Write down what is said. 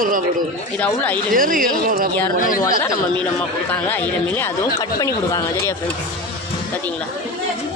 இது அவ்வளோ ஐல மீன் 200 ரூபா தான் நம்ம மீனம்மா கொடுக்காங்க. ஐல மீன் அதுவும் கட் பண்ணி கொடுக்காங்க. சரியா ஃப்ரெண்ட்ஸ்? பார்த்தீங்களா?